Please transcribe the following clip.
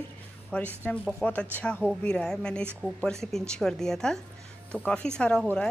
और इस टाइम बहुत अच्छा हो भी रहा है। मैंने इसको ऊपर से पिंच कर दिया था तो काफ़ी सारा हो रहा है।